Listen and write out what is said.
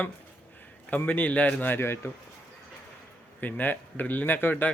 Company ഇല്ലായിരുന്നു ആരുമായിട്ടും. പിന്നെ ഡ്രില്ലിനൊക്കെ വിട്ടാൽ.